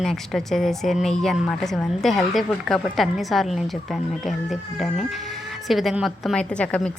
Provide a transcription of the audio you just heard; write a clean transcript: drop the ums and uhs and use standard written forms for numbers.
Next వచ్చేసేసి నెయ్యి అనమాట. సో ఇవంతా హెల్తీ ఫుడ్ కాబట్టి అన్నిసార్లు నేను చెప్పాను మీకు హెల్తీ ఫుడ్ అని. సో ఈ విధంగా మొత్తం అయితే చక్కగా మిక్స్.